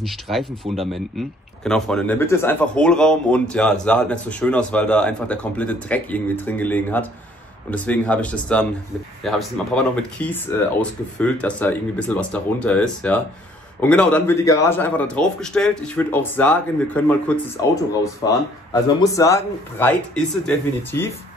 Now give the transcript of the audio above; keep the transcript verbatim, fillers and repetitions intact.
Streifenfundamenten. Genau, Freunde, in der Mitte ist einfach Hohlraum und ja, es sah halt nicht so schön aus, weil da einfach der komplette Dreck irgendwie drin gelegen hat. Und deswegen habe ich das dann mit, ja, habe ich das mit meinem Papa noch mit Kies äh, ausgefüllt, dass da irgendwie ein bisschen was darunter ist, ja. Und genau, dann wird die Garage einfach da drauf gestellt. Ich würde auch sagen, wir können mal kurz das Auto rausfahren. Also man muss sagen, breit ist sie definitiv.